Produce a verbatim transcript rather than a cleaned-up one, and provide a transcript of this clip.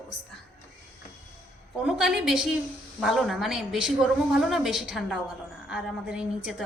অবস্থা। কোনো কালই বেশি ভালো না, মানে বেশি গরমও ভালো না, বেশি ঠান্ডাও ভালো না। আর আমাদের এই নিচে তো।